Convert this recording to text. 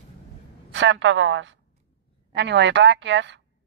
Semper was. Anyway, back, yes.